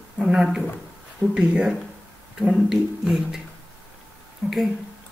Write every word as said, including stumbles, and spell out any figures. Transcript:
one oh two. Put here twenty-eight. Okay.